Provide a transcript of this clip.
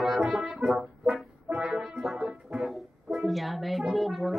Ja, bij Blobber.